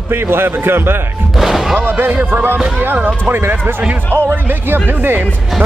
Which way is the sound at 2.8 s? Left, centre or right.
Right.